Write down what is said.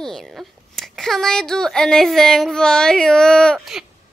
Can I do anything for you?